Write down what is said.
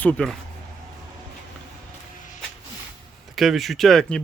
Супер. Таке відчуття, як ніби.